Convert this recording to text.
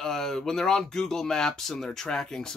When they're on Google Maps and they're tracking some